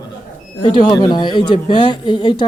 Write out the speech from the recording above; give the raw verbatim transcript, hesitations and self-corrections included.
এটা হবে না। এই যে ব্যা, এই এইটা।